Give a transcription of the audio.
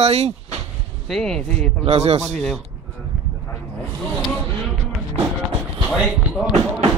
Ahí. Sí, gracias. Video.